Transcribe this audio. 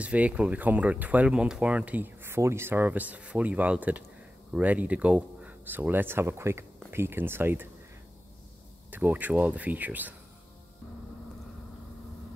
This vehicle will come with a 12-month warranty, fully serviced, fully valeted, ready to go. So let's have a quick peek inside to go through all the features.